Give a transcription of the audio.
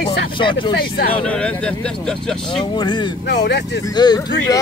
Shot your shit. No, that's just I don't want his. No, that's just hey, greedy.